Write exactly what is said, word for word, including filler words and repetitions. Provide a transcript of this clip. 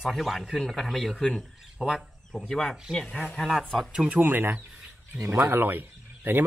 ซอสให้หวานขึ้นแล้วก็ทำให้เยอะขึ้น เพราะว่าผมคิดว่าเนี่ยถ้าถ้าราดซอสชุ่มๆเลยนะ ผมว่าอร่อย แต่นี่